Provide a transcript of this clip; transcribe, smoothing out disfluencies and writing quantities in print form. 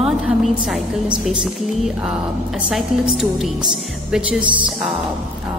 Hamid cycle is basically a cycle of stories which is